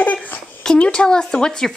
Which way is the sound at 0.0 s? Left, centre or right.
Left.